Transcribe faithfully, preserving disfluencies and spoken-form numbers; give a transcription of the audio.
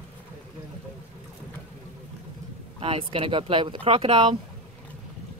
Now he's gonna go play with the crocodile.